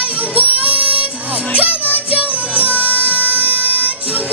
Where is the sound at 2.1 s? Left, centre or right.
Right.